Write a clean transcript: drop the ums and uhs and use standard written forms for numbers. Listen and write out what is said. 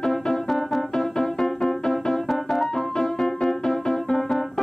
(no speech)